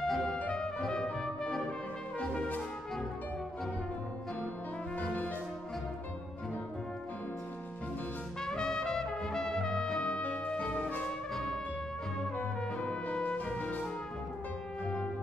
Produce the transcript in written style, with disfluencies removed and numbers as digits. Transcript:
(no speech)